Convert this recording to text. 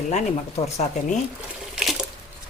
ಎಲ್ಲ ನಿಮಗೆ ತೋರ್ಸಾತೇನಿ.